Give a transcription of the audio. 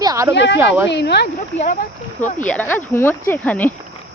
আরো বেশি আওয়াজ। তো পেয়ারা গাছ ঘুমোচ্ছে এখানে।